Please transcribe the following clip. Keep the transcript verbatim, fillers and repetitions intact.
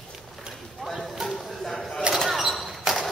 三四三十二。